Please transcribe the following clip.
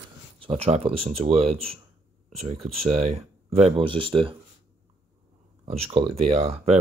So I'll try to put this into words. So we could say variable resistor, I'll just call it VR.